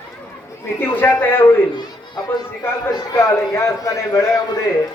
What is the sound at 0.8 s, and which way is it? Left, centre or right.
Speech, left.